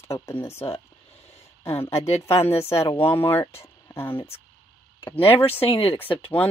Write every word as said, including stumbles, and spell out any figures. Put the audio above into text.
Open this up. Um, I did find this at a Walmart. Um, it's I've never seen it except one.